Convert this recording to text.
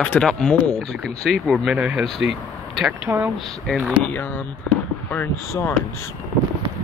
It up more. As you can see, Broadmeadow has the tactiles and the orange signs.